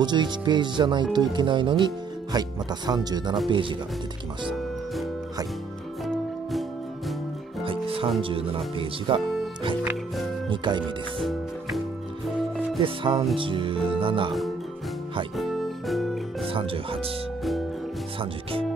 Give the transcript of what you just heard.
51ページじゃないといけないのに、はい、また37ページが出てきました。はい。はい、37ページが、はい、2回目です。で、37、はい、38、39。